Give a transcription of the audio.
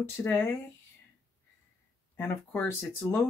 Today. And of course, it's low